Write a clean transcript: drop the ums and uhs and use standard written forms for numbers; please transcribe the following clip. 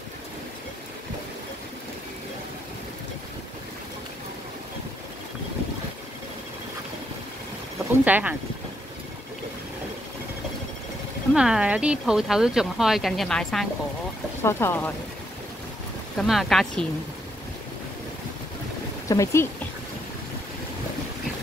個公仔行，咁啊有啲鋪頭都仲開緊嘅，賣生果、蔬菜，咁啊價錢仲未知。